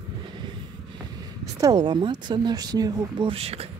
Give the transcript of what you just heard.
Стал ломаться наш снегоуборщик.